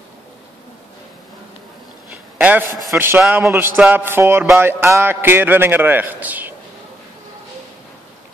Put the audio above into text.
F verzamelde stap voorbij A keertwending rechts.